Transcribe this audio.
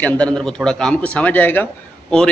के अंदर अंदर वो थोड़ा काम को समझ आएगा। और।